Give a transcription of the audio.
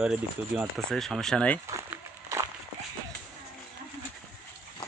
এদিক কি মারতেছে, সমস্যা নাই।